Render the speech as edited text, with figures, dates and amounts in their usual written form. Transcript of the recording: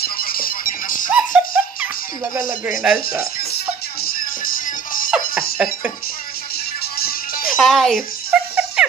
Logo logo in a shot. Hi.